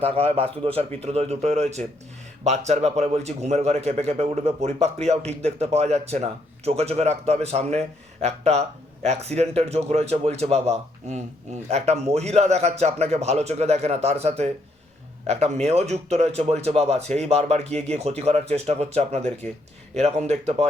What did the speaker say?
থাকা হয়, বাস্তুদোষ আর পিতৃদোষ দুটোই রয়েছে। বাচ্চার ব্যাপারে বলছি, ঘুমের ঘরে কেঁপে কেঁপে উঠবে, পরিপাকক্রিয়াও ঠিক দেখতে পাওয়া যাচ্ছে না, চোখে চোখে রাখতে হবে। সামনে একটা অ্যাক্সিডেন্টের যোগ রয়েছে বলছে বাবা। একটা মহিলা দেখাচ্ছে আপনাকে ভালো চোখে দেখে না, তার সাথে একটা মেয়েও যুক্ত রয়েছে বলছে বাবা, সেই বারবার গিয়ে গিয়ে ক্ষতি করার চেষ্টা করছে আপনাদেরকে, এরকম দেখতে পাওয়া।